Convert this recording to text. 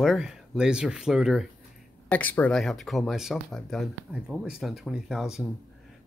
Laser floater expert, I have to call myself. I've almost done 20,000.